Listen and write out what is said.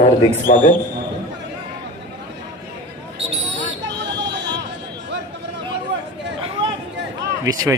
हार्दिक स्वागत. विश्व.